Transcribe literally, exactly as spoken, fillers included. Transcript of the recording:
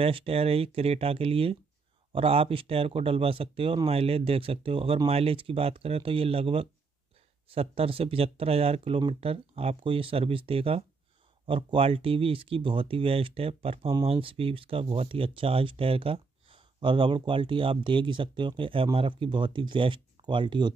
Best tyre है ये Creta के लिए और आप इस टायर को डलवा सकते हो और माइलेज देख सकते हो। अगर माइलेज की बात करें तो ये लगभग सत्तर से पचहत्तर हज़ार किलोमीटर आपको ये सर्विस देगा और क्वालिटी भी इसकी बहुत ही बेस्ट है, परफॉर्मेंस भी इसका बहुत ही अच्छा है इस टायर का। और रबड़ क्वालिटी आप देख ही सकते हो कि M R F की बहुत ही बेस्ट क्वालिटी होती है।